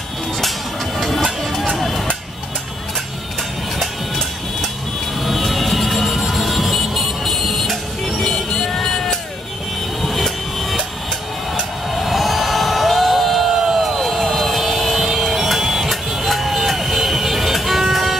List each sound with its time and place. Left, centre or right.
0.9 s music: centre
1.8 s a sound: centre
3.8 s music: centre
5.2 s vehicle: centre
8.3 s music: centre
10.0 s vehicle: centre
11.9 s a sound: centre
13.7 s vehicle: centre
15.1 s music: centre